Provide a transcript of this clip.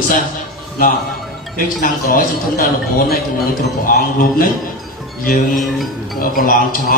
សិស្សណោះយើងឆ្នាំក្រោយសង្ឃឹមថាលោកអូនហើយជាមួយគ្រប់ព្រះអង្គរូបហ្នឹងយើងប្រឡងចប់។